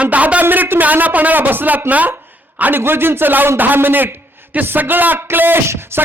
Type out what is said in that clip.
आणि 10-10 मिनिट तुम्ही आनापानाला बसलात ना आणि गुरुजींचं लावून 10 मिनिट, ते सगळा क्लेश.